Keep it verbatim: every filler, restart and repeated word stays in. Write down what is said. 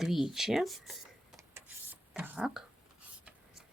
Двічі. Так.